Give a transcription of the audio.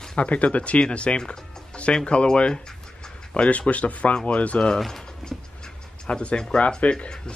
I picked up the tee in the same colorway, but I just wish the front was had the same graphic.